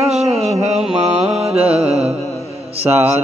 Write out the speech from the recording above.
हमारा। सारा।